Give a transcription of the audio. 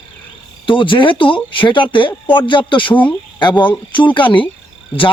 তো যেহেতু সেটাতে পর্যাপ্ত শুং এবং চুলকানি, যার